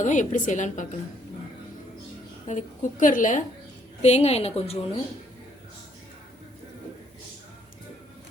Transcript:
எப்படி செய்யலான்னு பார்க்கலாம். அது குக்கரில் தேங்காய் எண்ணெய் கொஞ்சோன்னு,